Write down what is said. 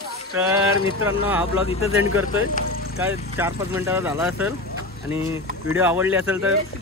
तर मित्रांनो, हा ब्लॉग इथंच एंड करतोय. काय 4-5 मिनिटाचा झाला असेल आणि व्हिडिओ आवडले असेल तर.